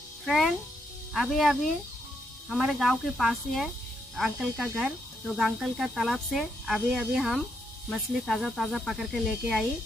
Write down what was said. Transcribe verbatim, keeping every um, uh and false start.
Friend, अभी अभी हमारे गांव के पास ही है अंकल का घर, तो अंकल का तालाब से अभी अभी हम मछली ताज़ा ताज़ा पकड़ के लेके आई।